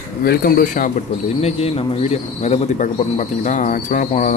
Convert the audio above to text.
Welcome to shop at world. இன்றைக்கி நம்ம video எதை பற்றி பார்க்க போகிறோம்னு பார்த்தீங்கன்னா, ஆக்சுவலாக போன.